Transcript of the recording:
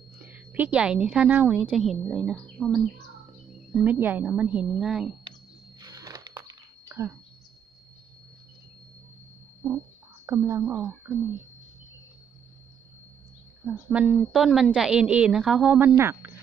พริกใหญ่นี่ถ้าเน่านี้จะเห็นเลยนะว่ามันเม็ดใหญ่นะมันเห็นง่าย ค่ะ กำลังออกก็มี มันต้นมันจะเอ็นๆนะคะ เพราะมันหนัก